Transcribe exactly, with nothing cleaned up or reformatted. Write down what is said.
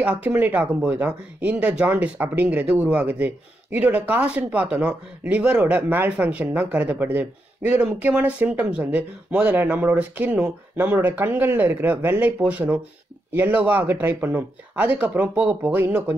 Accumulate ஆகும்போது தான் இந்த ஜாண்டிஸ் அப்படிங்கிறது உருவாகுது. இதோட காசுன்னு பார்த்தோன்னா லிவரோட மேல் ஃபங்க்ஷன் தான் கருதப்படுது. இதோட முக்கியமான சிம்டம்ஸ் வந்து முதல்ல நம்மளோட ஸ்கின்னும் நம்மளோட கண்களில் இருக்கிற வெள்ளை போர்ஷனும் எல்லோவாக ட்ரை பண்ணும். அதுக்கப்புறம் போக போக இன்னும் கொஞ்சம்.